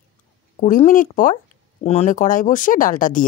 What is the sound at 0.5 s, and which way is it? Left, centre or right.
Speech, left.